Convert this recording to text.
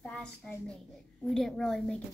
Fast I made it. We didn't really make it.